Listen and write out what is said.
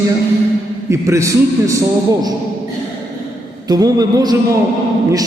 І присутнє Слово Боже. Тому ми можемо.